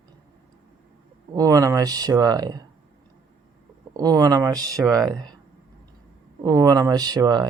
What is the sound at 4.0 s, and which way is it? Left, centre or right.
Speech, centre.